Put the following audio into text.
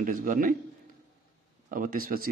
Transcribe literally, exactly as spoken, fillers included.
गर्ने। अब त्यसपछि।